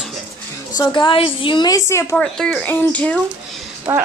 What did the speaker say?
So guys, you may see a part 3 and 2, but